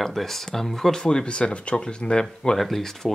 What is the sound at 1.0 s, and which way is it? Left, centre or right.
Speech, left.